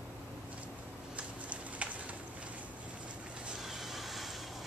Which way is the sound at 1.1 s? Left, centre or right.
Right.